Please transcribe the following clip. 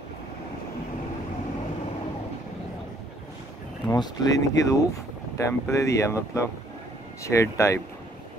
Mostly इनकी roof temporary है, मतलब शेड टाइप।